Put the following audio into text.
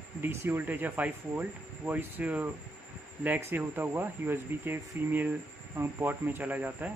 DC voltage है 5 volt, वो इस लेग से होता हुआ यूएसबी के फीमेल पोर्ट में चला जाता है।